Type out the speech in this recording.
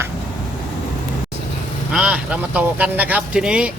เรามาต่อกันนะครับทีนี้